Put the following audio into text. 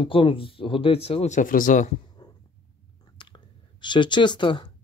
Цілком згодиться, оця фреза ще чиста.